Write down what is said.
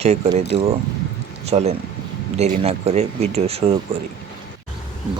করে দেব। চলেন দেরি না করে ভিডিও শুরু করি।